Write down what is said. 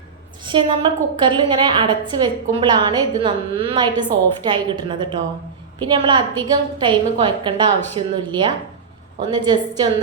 പക്ഷേ നമ്മൾ കുക്കറിൽ ഇങ്ങനെ അടച്ച് വെക്കുമ്പോഴാണ് ഇത് നന്നായിട്ട് സോഫ്റ്റായി കിട്ടുന്നത് കേട്ടോ. പിന്നെ നമ്മൾ അധികം ടൈം കുഴക്കേണ്ട ആവശ്യമൊന്നുമില്ല. ഒന്ന് ജസ്റ്റ് ഒന്ന്.